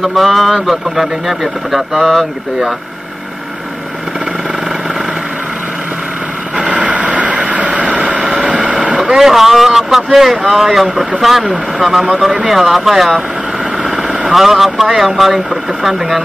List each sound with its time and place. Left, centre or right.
0.0 s speech: centre
6.6 s vehicle: right
8.1 s vehicle: right
8.9 s vehicle: centre
10.1 s speech: centre